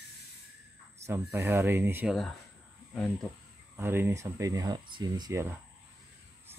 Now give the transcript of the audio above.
Sampai hari ini sajalah. Untuk hari ini sampai sini sajalah.